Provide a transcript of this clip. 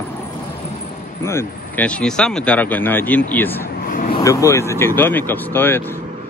Ну, конечно, не самый дорогой, но один из. Любой из этих домиков стоит.